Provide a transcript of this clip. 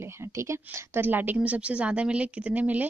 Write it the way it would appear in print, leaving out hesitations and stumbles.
हैं, ठीक है। तो एथलेटिक में सबसे ज़्यादा मिले, कितने मिले?